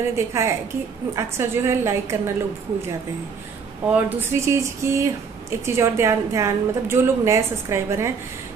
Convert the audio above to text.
मैंने देखा है कि अक्सर जो है लाइक करना लोग भूल जाते हैं। और दूसरी चीज़ की एक चीज़ और ध्यान मतलब जो लोग नए सब्सक्राइबर हैं।